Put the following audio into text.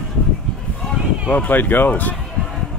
Well played, girls.